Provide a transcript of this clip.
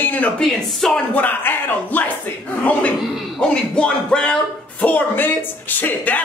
Meaning of being son when I adolescent. Only one round, 4 minutes? Shit, that.